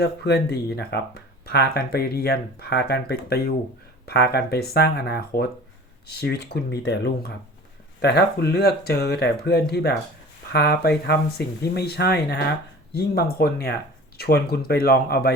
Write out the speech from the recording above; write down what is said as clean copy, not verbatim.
อกเพื่อนดีนะครับ พากันไปเรียน พากันไปติว พากันไปสร้างอนาคต ชีวิตคุณมีแต่รุ่งครับ แต่ถ้าคุณเลือกเจอแต่เพื่อนที่แบบพาไปทำสิ่งที่ไม่ใช่นะฮะ ยิ่งบางคนเนี่ยชวนคุณไปลองอบาย